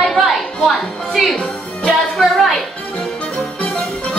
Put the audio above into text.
Right, 1, 2, jazz square right.